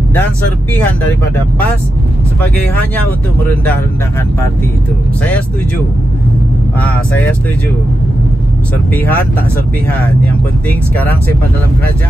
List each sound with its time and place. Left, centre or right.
8.9 s speech: centre